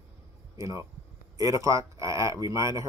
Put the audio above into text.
You know, 8 o'clock, I reminded her.